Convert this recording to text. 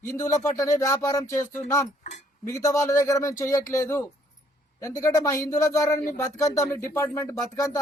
హిందువుల పట్లనే వ్యాపారం చేస్తున్నాం, మిగతా వాళ్ళ దగ్గర మేము చేయట్లేదు. ఎందుకంటే మా హిందువుల ద్వారా మీ బతుకంతా, మీ డిపార్ట్మెంట్ బతుకంతా.